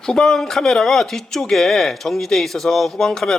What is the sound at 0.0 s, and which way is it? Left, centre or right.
Speech, centre.